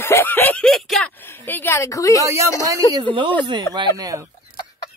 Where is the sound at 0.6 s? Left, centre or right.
Centre.